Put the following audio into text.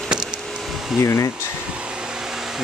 unit.